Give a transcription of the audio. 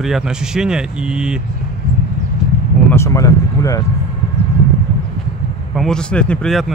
Приятное ощущение, и вон наша малятка гуляет. Поможет снять неприятные.